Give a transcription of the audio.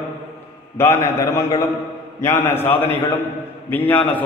தான தர்மங்களும் ஞான சாதனைகளும் விஞ்ஞான.